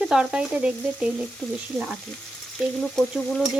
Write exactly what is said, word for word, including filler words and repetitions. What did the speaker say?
তরকারিতে দেখবে তেল একটু বেশি লাগে। এগুলো কচুগুলো দিয়ে।